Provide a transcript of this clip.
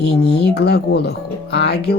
Инии глаголаху: ангел.